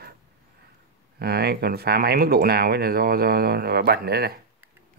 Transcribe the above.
Đấy, còn phá máy mức độ nào ấy là do bẩn đấy này.